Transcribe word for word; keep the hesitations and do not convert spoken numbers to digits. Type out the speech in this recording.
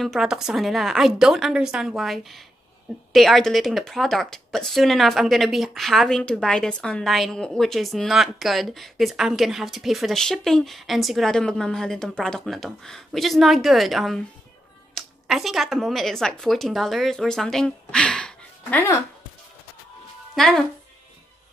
Yung product sa kanila. I don't understand why they are deleting the product, but soon enough, I'm gonna be having to buy this online, which is not good because I'm gonna have to pay for the shipping and sigurado magmamahal din tong product na to, which is not good. Um, I think at the moment it's like fourteen dollars or something. Nano? Nano?